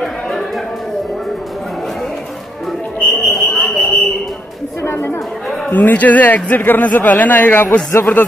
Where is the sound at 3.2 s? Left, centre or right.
Centre.